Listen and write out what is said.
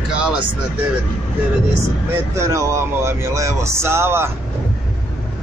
Kalas na 90 metara, ovamo vam je levo Sava.